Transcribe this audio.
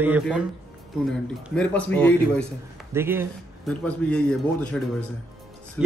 ये फोन 290 मेरे पास भी यही डिवाइस है। देखिए मेरे पास भी यही है, बहुत अच्छा डिवाइस है।